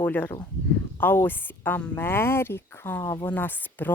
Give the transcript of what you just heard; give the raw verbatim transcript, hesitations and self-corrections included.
Кольору. А ось Америка, вона справді.